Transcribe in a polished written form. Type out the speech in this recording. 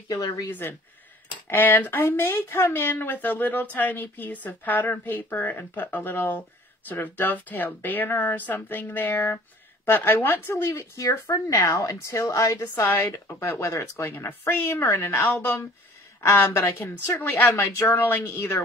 Reason. And I may come in with a little tiny piece of pattern paper and put a little sort of dovetailed banner or something there. But I want to leave it here for now until I decide about whether it's going in a frame or in an album. But I can certainly add my journaling either.